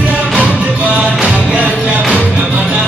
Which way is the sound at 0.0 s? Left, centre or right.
Right.